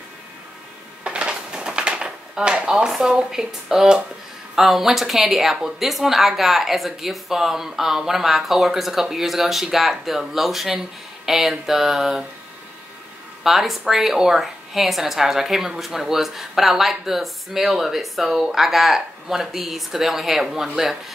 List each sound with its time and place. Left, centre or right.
1.0 s typewriter: centre
4.6 s a woman's voice: centre
13.4 s a woman's voice: centre